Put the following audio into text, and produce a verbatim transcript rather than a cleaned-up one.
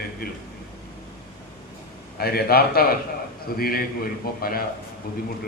എങ്കിലും അതിന് യഥാർത്ഥ സ്ഥിതിയിലേക്ക് വരുമ്പോൾ പല ബുദ്ധിമുട്ടുകൾ.